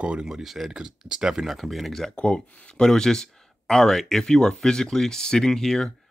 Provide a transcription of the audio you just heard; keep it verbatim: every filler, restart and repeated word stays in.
quoting what he said because it's definitely not gonna be an exact quote, but it was just, all right, if you are physically sitting here